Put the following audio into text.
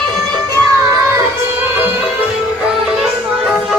प्यारे।